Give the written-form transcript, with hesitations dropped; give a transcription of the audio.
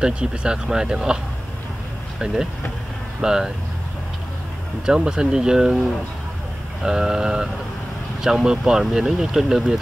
ទៅជាភាសាខ្មែរទាំងអស់ឃើញទេបាទអញ្ចឹងបើសិនជាយើងចង់មើលព័ត៌មាននេះយើងចុចលើវា។